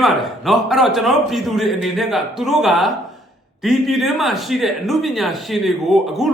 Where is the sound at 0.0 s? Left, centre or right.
Centre.